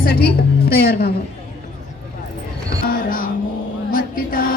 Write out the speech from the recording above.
साठी तयार व्हावं. रामो मत्पिता.